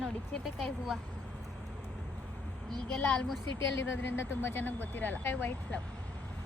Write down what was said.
ನೋಡಿ, ಚೇಪೆಕಾಯಿ ಹೂವು. ಈಗೆಲ್ಲ ಆಲ್ಮೋಸ್ಟ್ ಸಿಟಿಯಲ್ಲಿ ಇರೋದ್ರಿಂದ ತುಂಬ ಜನಕ್ಕೆ ಗೊತ್ತಿರಲ್ಲ. White flower.